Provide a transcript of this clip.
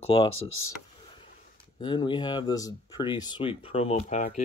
Colossus. Then we have this pretty sweet promo package.